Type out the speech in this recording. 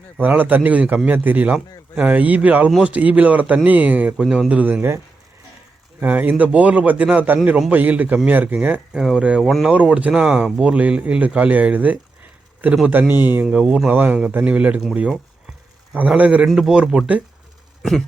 அதனால் தண்ணி கொஞ்சம் கம்மியாக தெரியலாம். ஈபி ஆல்மோஸ்ட் ஈபியில் வர தண்ணி கொஞ்சம் வந்துடுதுங்க. இந்த போரில் பார்த்தீங்கன்னா தண்ணி ரொம்ப ஈல்டு கம்மியாக இருக்குங்க. ஒரு 1 ஹவர் ஓடிச்சுன்னா போரில் ஈல்டு காலி ஆகிடுது. திரும்ப தண்ணி எங்கள் ஊர்னா தான் எங்கள் தண்ணி வெளில எடுக்க முடியும். அதனால் இங்கே 2 போர் போட்டு.